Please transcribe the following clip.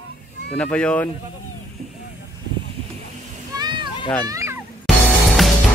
Ito na po yun. Yan.